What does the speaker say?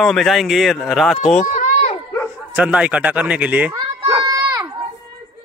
गाँव में जाएंगे रात को चंदा इकट्ठा करने के लिए।